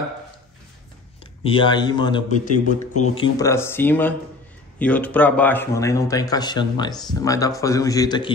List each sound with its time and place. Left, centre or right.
1.4 s a man's voice: centre
2.5 s speech: left
3.2 s speech: centre